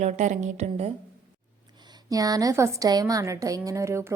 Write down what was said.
ഇറങ്ങിയിട്ടുണ്ട്. ഞാൻ ഫസ്റ്റ് ടൈമാണ് കേട്ടോ ഇങ്ങനൊരു.